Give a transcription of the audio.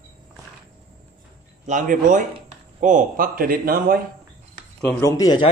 ล้างเรียบร้อย ก็พักสะเด็ดน้ำไว้ ส่วนผสมที่จะใช้